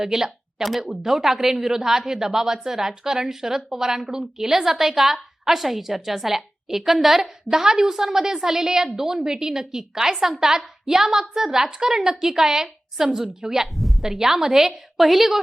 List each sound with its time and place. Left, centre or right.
0.0 s speech: centre
13.7 s a sound: centre
14.0 s speech: centre